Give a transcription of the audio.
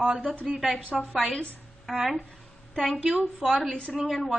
All the three types of files, and thank you for listening and watching.